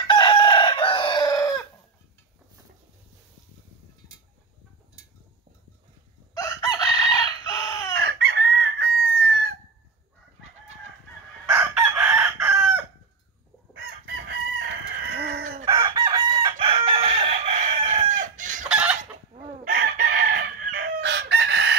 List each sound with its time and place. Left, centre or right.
0.1 s chicken: centre
6.3 s chicken: centre
8.2 s chicken: right
11.4 s chicken: centre
13.8 s chicken: right
15.6 s chicken: centre
18.7 s chicken: centre
19.7 s chicken: right